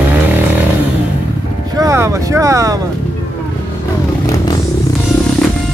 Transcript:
Chama, chama!